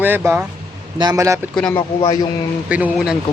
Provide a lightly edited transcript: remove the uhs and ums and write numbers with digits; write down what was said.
Kuweba na malapit ko na makuha yung pinuhunan ko.